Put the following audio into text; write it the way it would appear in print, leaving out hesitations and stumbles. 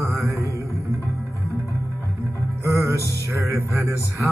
The sheriff and his